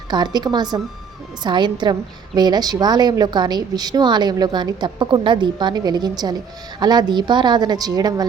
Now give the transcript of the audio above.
కార్తీక మాసం సాయంత్రం వేళ శివాలయంలో కానీ విష్ణు ఆలయంలో కానీ తప్పకుండా దీపాన్ని వెలిగించాలి. అలా దీపారాధన చేయడం వల్ల.